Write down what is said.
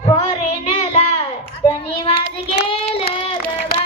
फॉरेनला त्यांनी माझ केलं ग.